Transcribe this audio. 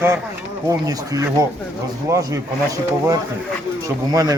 Шар, повністю його розглажую по нашій поверхні, щоб у мене.